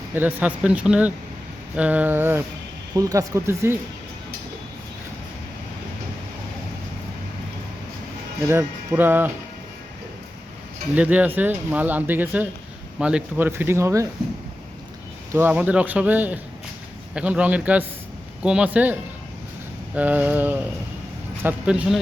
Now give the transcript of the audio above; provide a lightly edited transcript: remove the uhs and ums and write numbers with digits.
এটা সাসপেনশনের ফুল কাজ করতেছি। এটা পুরা লেদে আছে, মাল আনতে গেছে, মাল একটু পরে ফিটিং হবে। তো আমাদের ওয়ার্কশপে এখন রঙের কাজ কম আছে, সাসপেনশনের।